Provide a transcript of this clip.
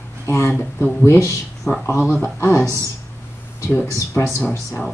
And the wish for all of us to express ourselves.